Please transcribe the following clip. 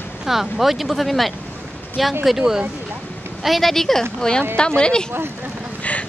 Ha, baru jumpa FamilyMart. Yang kedua. Ah, yang tadi ke? Oh, yang pertama lah ni.